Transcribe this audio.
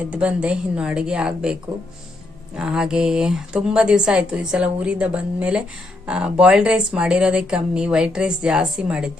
ಎದ್ದು ಬಂದೆ, ಇನ್ನು ಅಡುಗೆ ಆಗಬೇಕು. ಹಾಗೆ ತುಂಬ ದಿವಸ ಆಯಿತು. ಈ ಸಲ ಊರಿಂದ ಬಂದಮೇಲೆ ಬಾಯ್ಲ್ಡ್ ರೈಸ್ ಮಾಡಿರೋದೇ ಕಮ್ಮಿ, ವೈಟ್ ರೈಸ್ ಜಾಸ್ತಿ ಮಾಡಿದ್ವಿ.